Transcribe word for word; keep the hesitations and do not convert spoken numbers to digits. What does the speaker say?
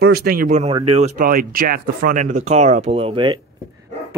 First thing you're gonna wanna do is probably jack the front end of the car up a little bit.